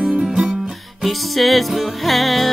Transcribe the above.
He says we'll have.